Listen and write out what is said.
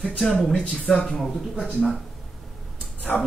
색칠한 부분이 직사각형하고도 똑같지만 4분.